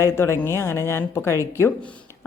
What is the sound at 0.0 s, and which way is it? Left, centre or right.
Speech, left.